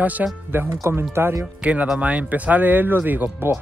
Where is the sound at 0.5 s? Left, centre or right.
Right.